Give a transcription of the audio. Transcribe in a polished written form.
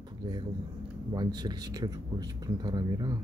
아프게 완치를 시켜주고 싶은 사람이라.